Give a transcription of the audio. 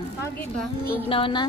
Pagi ba? Tugnaw na.